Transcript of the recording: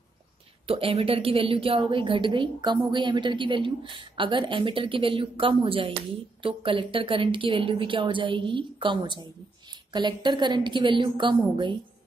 तो एमीटर की वैल्यू क्या हो गई, घट गई, कम हो गई एमीटर की वैल्यू। अगर एमीटर की वैल्यू कम हो जाएगी तो कलेक्टर करंट की वैल्यू भी क्या हो जाएगी, कम हो जाएगी। कलेक्टर करंट की वैल्यू कम हो गई।